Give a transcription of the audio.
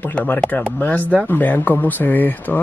Pues la marca Mazda. Vean cómo se ve esto, ¿eh?